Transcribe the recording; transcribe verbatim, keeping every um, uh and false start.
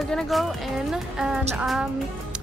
We're gonna go in and um.